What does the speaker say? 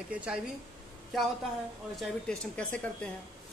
कि HIV क्या होता है और HIV test हम कैसे करते हैं।